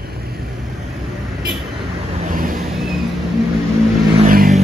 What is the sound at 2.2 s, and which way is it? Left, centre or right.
Vehicle, right.